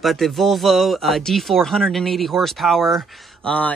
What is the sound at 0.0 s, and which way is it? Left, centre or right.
Speech, centre.